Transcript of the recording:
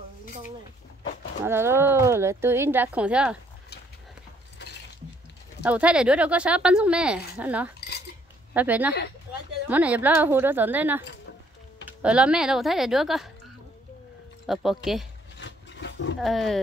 Nó rồi tôi in ra không theo. Đâu thấy để đứa đâu có sao bắn xong mẹ nó. Ở bên nó. Món này lo hú đó tận đây nè. Ở lo mẹ đâu thấy để đứa có. Ở bộ kia.